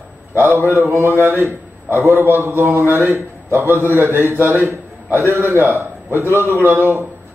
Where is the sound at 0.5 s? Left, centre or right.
Right.